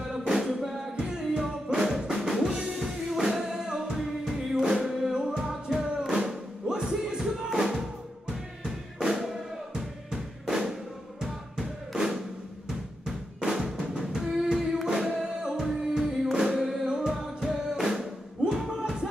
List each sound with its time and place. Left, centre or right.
0.0 s music: centre
1.9 s drum kit: centre
2.7 s music: centre
8.3 s drum: centre
15.0 s music: centre